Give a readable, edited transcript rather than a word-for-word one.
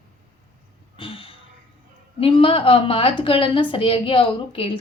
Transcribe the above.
ನಿಮ್ಮ ಮಾತುಗಳನ್ನು ಸರಿಯಾಗಿ ಅವರು ಕೇಳ್ತಾ.